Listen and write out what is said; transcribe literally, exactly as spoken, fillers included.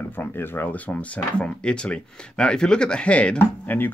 From Israel. This one was sent from Italy. Now, if you look at the head and you